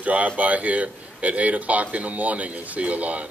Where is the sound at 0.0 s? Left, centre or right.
Right.